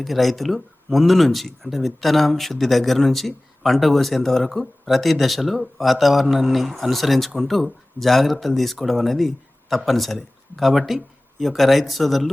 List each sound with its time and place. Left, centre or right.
0.0 s speech: centre